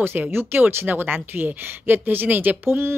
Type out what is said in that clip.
보세요. 6개월 지나고 난 뒤에. 이게 대신에 이제 봄.